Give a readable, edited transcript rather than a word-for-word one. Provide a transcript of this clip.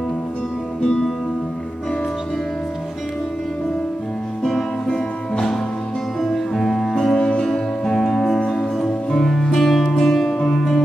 (no speech)